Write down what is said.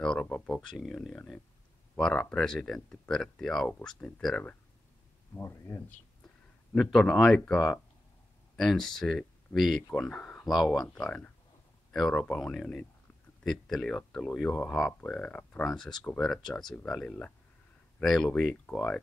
Euroopan Boxing Unionin varapresidentti Pertti Augustin. Terve. Morjens. Nyt on aikaa ensi viikon lauantaina Euroopan unionin titteliottelu Juho Haapoja ja Francesco Vercacin välillä. Reilu viikko aikaa.